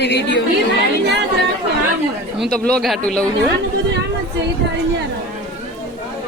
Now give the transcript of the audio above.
હું તો બ્લોગ હાટું લઉં છું.